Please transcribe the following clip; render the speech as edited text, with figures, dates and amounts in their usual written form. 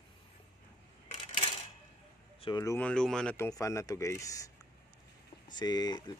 So lumang-luma na tong fan na to guys. Kasi